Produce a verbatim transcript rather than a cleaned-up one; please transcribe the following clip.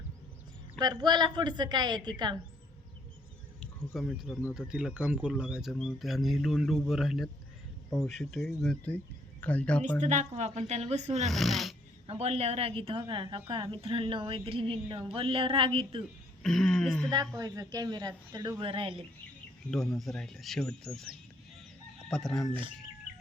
बर, बोला पुढचं काय आहे ते काम. हो का मित्रांनो, आता तिला काम करू लागायचं म्हणून ते. आणि हे दोन डोबं राहिल्यात. पाऊस येतोय, गळतोय काल डापा. नुसतं दाखवा, आपण त्याला बसवू नका. काय बोलल्यावर राग येतो हो का? हो का मित्रांनो, मैत्रिणींनो, बोलल्यावर राग येतो. नुसतं दाखवायचं कॅमेरात तर डुबळं राहिले. दोनच राहिल्या, शेवटचाच आहे. पत्रा आणला की.